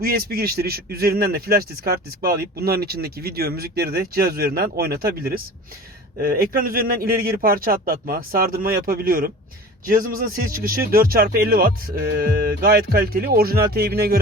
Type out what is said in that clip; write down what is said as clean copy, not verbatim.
Bu USB girişleri üzerinden de flash disk, hard disk bağlayıp bunların içindeki video, müzikleri de cihaz üzerinden oynatabiliriz. Ekran üzerinden ileri geri parça atlatma, sardırma yapabiliyorum. Cihazımızın ses çıkışı 4x50 Watt. Gayet kaliteli. Orijinal teybine göre.